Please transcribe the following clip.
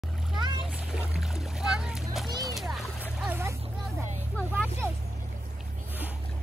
Oh, watch this.